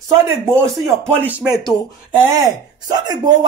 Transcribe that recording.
Sunday Igboho, see your punishment o. Sunday Igboho.